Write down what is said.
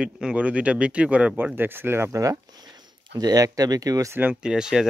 গরু দুইটা বিক্রি করার পর দেখছিলেন আপনারা যে একটা বিক্রি করছিলাম 83,000।